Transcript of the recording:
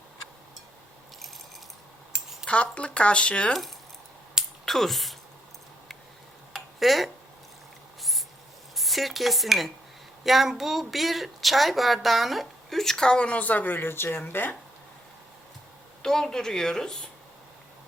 Tatlı kaşığı tuz ve sirkesini. Yani bu bir çay bardağını 3 kavanoza böleceğim ben. Dolduruyoruz.